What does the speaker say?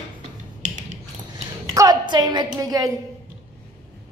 God damn it, Miguel.